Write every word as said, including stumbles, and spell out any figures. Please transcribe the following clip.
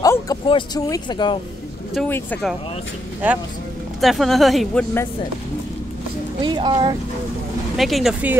Oh, of course, two weeks ago. Two weeks ago. Yep, definitely wouldn't miss it. We are making the field.